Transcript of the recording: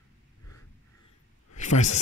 Ich weiß es.